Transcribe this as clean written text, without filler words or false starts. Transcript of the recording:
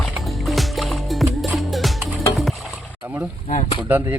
తమ్ముడు, ఫుడ్ అంతా.